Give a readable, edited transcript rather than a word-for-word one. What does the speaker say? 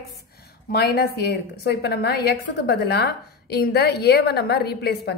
X minus ஏ இருக்குது. So இப்போ நம்ம எக்ஸுக்கு பதிலாக இந்த ஏவை நம்ம ரீப்ளேஸ் பண்ணி.